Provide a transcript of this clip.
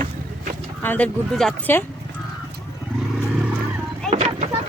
আমাদের গুড্ডু যাচ্ছে।